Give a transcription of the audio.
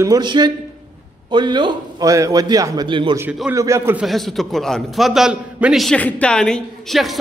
المرشد قول له، وديه أحمد للمرشد، قول له بياكل في حصة القرآن. اتفضل. من الشيخ الثاني؟ شيخ.